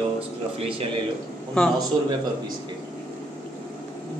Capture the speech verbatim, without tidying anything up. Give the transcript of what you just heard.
Rafflesia ले लो, हाँ। नौ सौ रुपये पर पीस के।